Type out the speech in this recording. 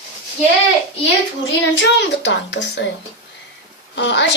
얘 둘이는 처음부터 안 꼈어요. 아직.